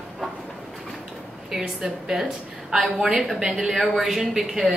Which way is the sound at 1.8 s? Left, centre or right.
Centre.